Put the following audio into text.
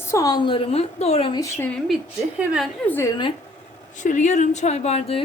Soğanlarımı doğrama işlemim bitti. Hemen üzerine şöyle yarım çay bardağı